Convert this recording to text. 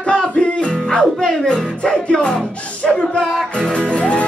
Coffee. Oh, baby, take your sugar back.